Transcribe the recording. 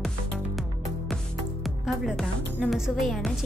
அவ்வளோதான், நம்ம சுவையான.